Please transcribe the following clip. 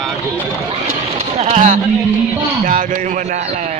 Gago yung manala.